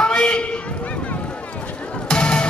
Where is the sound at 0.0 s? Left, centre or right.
Centre.